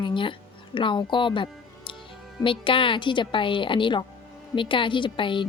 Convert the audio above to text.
อย่างเงี้ย เราก็แบบ ไม่กล้าที่จะไปอันนี้หรอก ไม่กล้าที่จะไป